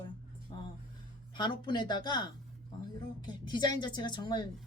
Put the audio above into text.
반오픈에다가 이렇게 디자인 자체가 정말.